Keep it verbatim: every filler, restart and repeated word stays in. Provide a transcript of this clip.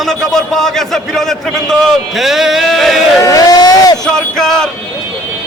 খবর পাওয়া গেছে প্রিয় নেতৃবৃন্দ, সরকার।